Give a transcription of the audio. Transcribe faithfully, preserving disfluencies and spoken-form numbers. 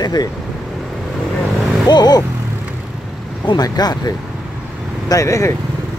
เฮ้ยโอ้โอ้โอ้ my god เฮ้ยได้เลยเฮ้ย。